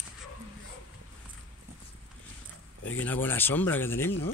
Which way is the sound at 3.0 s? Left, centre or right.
Centre.